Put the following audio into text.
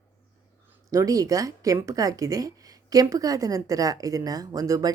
ನೋಡಿ, ಈಗ ಕೆಂಪಗಾಗಿದೆ. ಕೆಂಪಗಾದ ನಂತರ ಇದನ್ನು ಒಂದು.